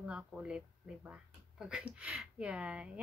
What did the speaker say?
Nga ako ulit, di ba? Yeah.